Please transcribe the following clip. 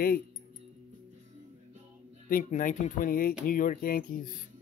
I think 1928 New York Yankees.